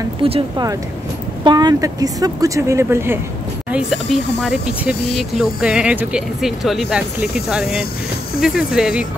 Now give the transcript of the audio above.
पूजा पाठ, पान तक की सब कुछ अवेलेबल है। गाइस अभी हमारे पीछे भी एक लोग गए हैं जो कि ऐसे ही ट्रॉली बैग्स लेके जा रहे हैं। This is very.